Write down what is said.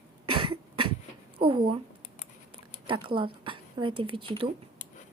Ого. Так, ладно, давайте відійду.